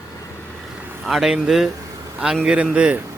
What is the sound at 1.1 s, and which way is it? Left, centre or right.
Speech, centre.